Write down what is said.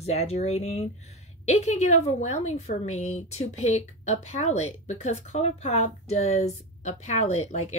Exaggerating. It can get overwhelming for me to pick a palette because ColourPop does a palette like